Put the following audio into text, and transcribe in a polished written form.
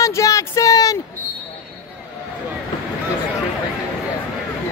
On, Jackson!